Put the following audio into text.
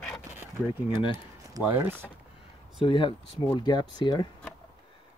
Breaking any wires. So you have small gaps here.